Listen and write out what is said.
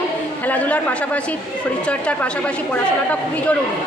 খেলাধুলার পাশাপাশি, শরীরচর্চার পাশাপাশি পড়াশোনাটা খুবই জরুরি।